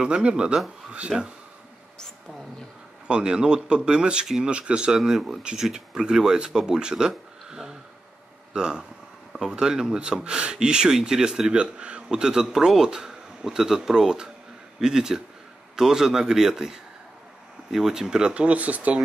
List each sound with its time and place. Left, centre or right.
0.0 s speech: right
1.1 s speech: centre
3.1 s speech: right
4.9 s speech: centre
5.6 s speech: centre
11.6 s speech: right
18.3 s speech: right